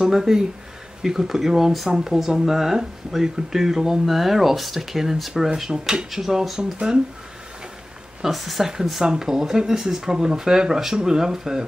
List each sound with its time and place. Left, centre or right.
0.0 s speech: centre
8.2 s speech: centre
9.0 s speech: centre